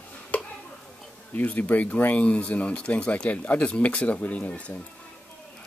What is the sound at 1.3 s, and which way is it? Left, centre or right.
Speech, left.